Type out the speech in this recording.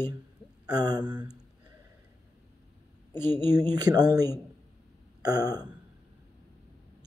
You can only